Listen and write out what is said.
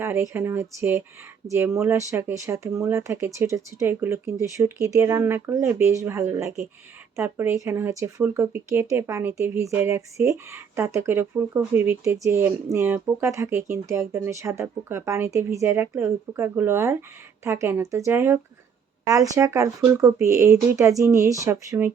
আর এখানে হচ্ছে যে মূলা শাকের সাথে মূলা থাকে ছোটো ছোটো, এগুলো কিন্তু শুটকি দিয়ে রান্না করলে বেশ ভালো লাগে। তারপরে এখানে হচ্ছে ফুলকপি কেটে পানিতে ভিজিয়ে রাখছি, তাতে করে ফুলকপির ভিতরে যে পোকা থাকে কিন্তু এক ধরনের সাদা পোকা, পানিতে ভিজিয়ে রাখলে ওই পোকাগুলো আর থাকে না। তো যাই হোক, লাল শাক আর ফুলকপি এই দুইটা জিনিস সবসময়।